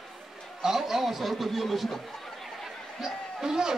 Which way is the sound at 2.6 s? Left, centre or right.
Centre.